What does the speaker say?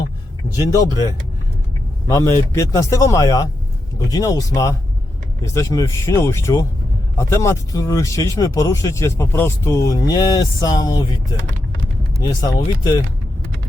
Dzień dobry. Mamy 15 maja, godzina 8. Jesteśmy w Świnoujściu, a temat, który chcieliśmy poruszyć, jest po prostu niesamowity. Niesamowity.